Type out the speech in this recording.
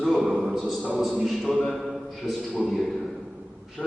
Zdrowe, ono zostało zniszczone przez człowieka.